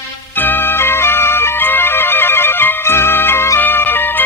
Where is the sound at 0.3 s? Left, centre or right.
Left.